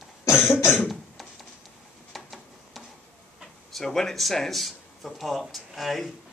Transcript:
So when it says for part A,